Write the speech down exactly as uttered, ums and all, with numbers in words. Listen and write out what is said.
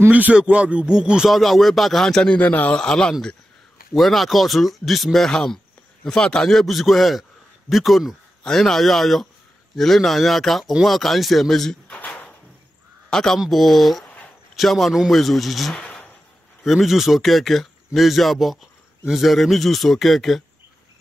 Mmiri si Ekwulọbịa, Ugwu Ukwu, Sọbịa wee baa ka ha ncha niile na aland wee na-akọsụ this mayhem. In fact, anyị ebuzikwa ha. Bikonu, anyị na-ayọ ayọ, nyere na anyị aka onwe ka anyị si emezi. Aka m bụ chairman Ụmụ Eze Ojiji, Remigius Okeke n'Ezi Abụọ, Nze Remigius Okeke.